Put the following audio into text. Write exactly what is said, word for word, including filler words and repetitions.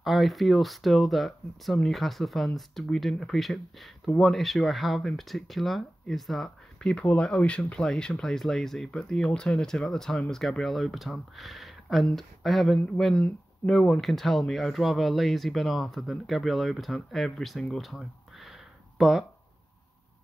I feel still that some Newcastle fans, we didn't appreciate. The one issue I have in particular is that people were like, oh, he shouldn't play, he shouldn't play, he's lazy. But the alternative at the time was Gabriel Obertan. And I haven't, when no one can tell me, I'd rather a lazy Ben Arfa than Gabriel Obertan every single time. But